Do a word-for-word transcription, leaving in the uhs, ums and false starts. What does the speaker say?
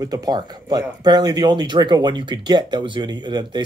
With the park. But Yeah. apparently the only Draco one you could get that was the only that they.